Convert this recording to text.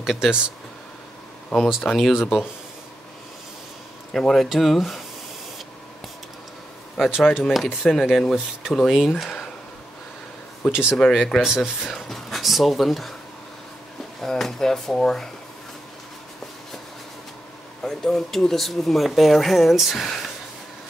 Look at this, almost unusable. And what I do, I try to make it thin again with toluene, which is a very aggressive solvent, and therefore I don't do this with my bare hands.